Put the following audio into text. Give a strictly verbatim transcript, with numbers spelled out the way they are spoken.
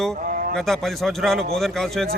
గత పది సంవత్సరాలు బోధన్ కాన్స్టిట్యుయెన్సీ.